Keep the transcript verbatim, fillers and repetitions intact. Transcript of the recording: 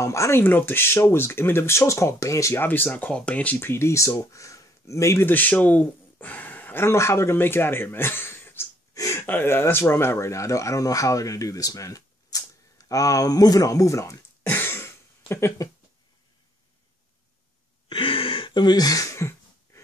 Um, I don't even know if the show is... I mean, the show's called Banshee. Obviously not called Banshee P D, so maybe the show... I don't know how they're gonna make it out of here, man. That's where I'm at right now. I don't, I don't know how they're gonna do this, man. Um, moving on, moving on. I mean...